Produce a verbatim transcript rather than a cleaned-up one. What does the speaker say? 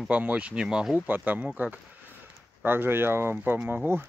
Помочь не могу, потому как... Как же я вам помогу?